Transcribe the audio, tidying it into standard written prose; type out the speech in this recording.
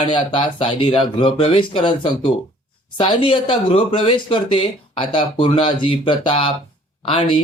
आणि आता सायलीला गृहप्रवेश करायला सांगतो. सायली आता गृहप्रवेश करते. आता पूर्णाजी, प्रताप आणि